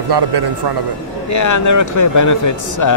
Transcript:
Not a bit in front of it. Yeah, and there are clear benefits.